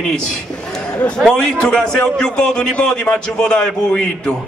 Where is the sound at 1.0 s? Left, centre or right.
Centre.